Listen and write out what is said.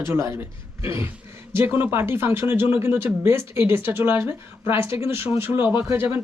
চলে আসবে। যে কোনো পার্টি ফাংশনের জন্য কিন্তু হচ্ছে বেস্ট এই ড্রেসটা চলে আসবে। প্রাইসটা কিন্তু শুনলে অবাক হয়ে যাবেন।